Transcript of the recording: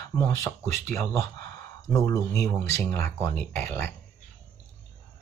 Mosok Gusti Allah nulungi wong sing nglakoni elek?